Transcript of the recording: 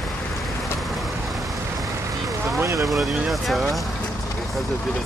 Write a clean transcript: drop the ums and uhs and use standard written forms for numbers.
Mâinile, bună dimineața! Cu ocazia zilei.